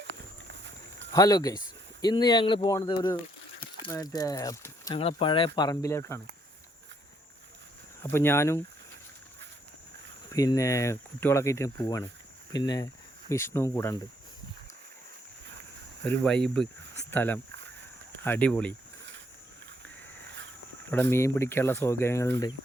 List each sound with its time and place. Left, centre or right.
1.1 s speech: centre
8.0 s speech: centre
10.3 s speech: centre
16.0 s speech: centre
20.9 s speech: centre